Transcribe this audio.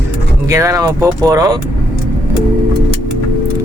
இங்கே தான் நம்ம போக போகிறோம்.